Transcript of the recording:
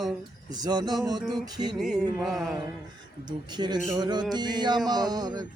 জনম দুঃখিনী মা, দুঃখের দরদি আমার।